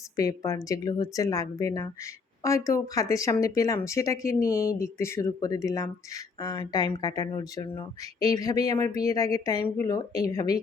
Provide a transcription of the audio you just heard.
Paper যেগুলো হচ্ছে লাগবে না, হয়তো হাতের সামনে পেলাম, সেটাকে নিয়েই লিখতে শুরু করে দিলাম টাইম কাটানোর জন্য। এইভাবেই আমার বিয়ের আগের টাইমগুলো এইভাবেই।